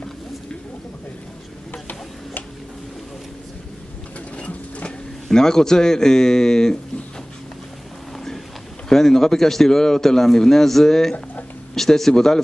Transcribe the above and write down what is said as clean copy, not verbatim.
אני רק רוצה, אני נורא ביקשתי לא לעלות על המבנה הזה, שתי סיבות. א',